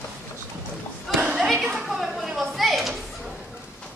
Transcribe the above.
Undrar vilka som kommer på nivå 6?